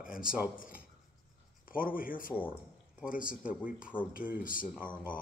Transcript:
And so, what are we here for? What is it that we produce in our